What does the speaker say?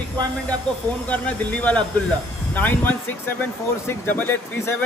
Requirement आपको phone करना है दिल्ली वाला अब्दुल्ला 9167468837।